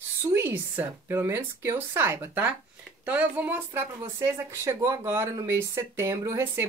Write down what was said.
Suíça, pelo menos que eu saiba, tá? Então eu vou mostrar pra vocês a que chegou agora no mês de setembro. Eu recebo.